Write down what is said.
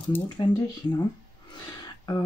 Notwendig, ne?